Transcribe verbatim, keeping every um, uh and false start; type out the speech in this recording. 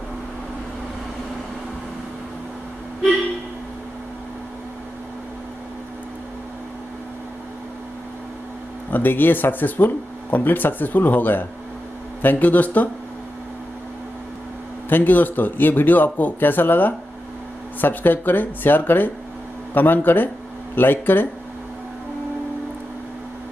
और देखिए successful, complete successful हो गया। Thank you दोस्तों, thank you दोस्तों। ये वीडियो आपको कैसा लगा सब्सक्राइब करें, शेयर करें, कमेंट करें, लाइक करें।